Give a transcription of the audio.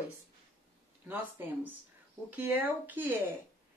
Nós temos o que é o que é.